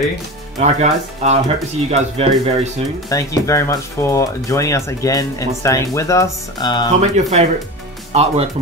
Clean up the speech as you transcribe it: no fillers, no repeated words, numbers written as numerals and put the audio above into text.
All right, guys. I hope to see you guys very, very soon. Thank you very much for joining us again and staying with us. Comment your favorite artwork from